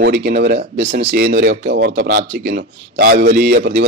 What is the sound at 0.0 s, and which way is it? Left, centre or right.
A man's voice, right.